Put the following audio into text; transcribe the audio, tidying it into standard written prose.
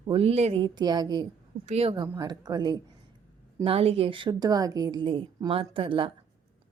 ಒಳ್ಳೆ ರೀತಿಯಾಗಿ ಉಪಯೋಗ ಮಾಡ್ಕೊಳ್ಳಿ. ನಾಲಿಗೆ ಶುದ್ಧವಾಗಿ ಇರಲಿ ಮಾತ್ರ ಅಲ್ಲ.